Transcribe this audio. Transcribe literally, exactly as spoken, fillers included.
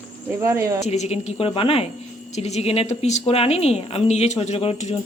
এবার chilli chicken কী করে বানায়? চিলি চিকেনে তো পিস করে আনিনি, আমি নিজে ছোটো ছোটো করে।